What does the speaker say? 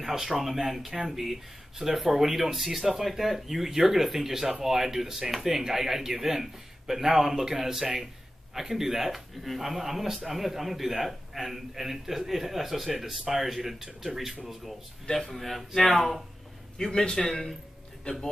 How strong a man can be. So therefore, when you don't see stuff like that, you're gonna think yourself, oh, I'd do the same thing. I'd give in. But now I'm looking at it saying, I can do that. Mm-hmm. I'm gonna do that. And it as I say, it inspires you to reach for those goals. Definitely. Yeah. So, now, you mentioned the boy.